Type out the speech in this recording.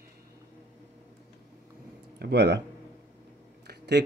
Et voilà.